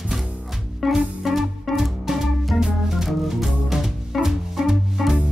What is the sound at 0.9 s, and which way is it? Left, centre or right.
Music, centre.